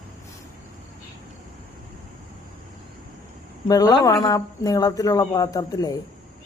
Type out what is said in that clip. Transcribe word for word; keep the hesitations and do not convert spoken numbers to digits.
വെള്ളമാണ് ആ നീളത്തിലുള്ള പാത്രത്തിലേ.